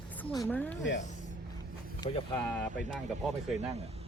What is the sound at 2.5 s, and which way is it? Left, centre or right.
Speech, centre.